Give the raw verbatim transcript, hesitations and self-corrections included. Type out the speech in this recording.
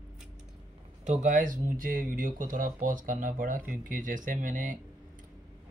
तो गाइस मुझे वीडियो को थोड़ा पॉज करना पड़ा क्योंकि जैसे मैंने।